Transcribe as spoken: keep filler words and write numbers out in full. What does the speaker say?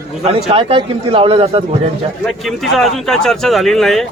आणि काय काय किमती लावल्या जातात घोड्यांच्या? नाही, किमतीचा अजून काय चर्चा झालेली नाही.